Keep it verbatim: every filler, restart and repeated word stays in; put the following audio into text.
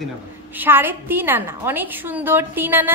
সাড়ে তিন আনা, অনেক সুন্দর তিন আনা।